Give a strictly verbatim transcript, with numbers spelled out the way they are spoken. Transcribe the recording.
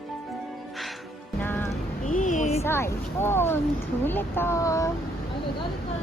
ನಾ ಹೊಸ ಐಫೋನ್ ತೂಲೆತ.